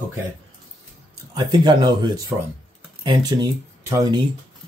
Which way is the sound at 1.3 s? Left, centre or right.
Centre.